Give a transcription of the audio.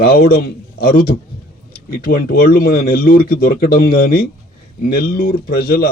రావడం అరుదు. ఇటువంటి వాళ్ళు మన నెల్లూరుకి దొరకడం కానీ నెల్లూరు ప్రజల.